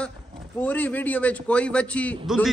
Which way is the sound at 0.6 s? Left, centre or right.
Centre.